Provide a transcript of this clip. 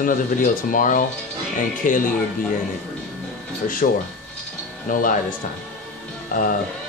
Another video tomorrow, and Kaylee would be in it for sure. No lie this time.